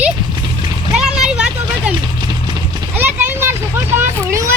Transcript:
પેલા મારી વાત સાંભળો તમે. એટલે તમે મારો છોકરો તમારે ભોળ્યું હોય.